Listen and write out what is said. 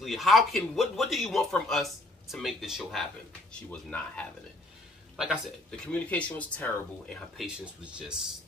What do you want from us to make this show happen? She was not having it. Like I said, the communication was terrible and her patience was just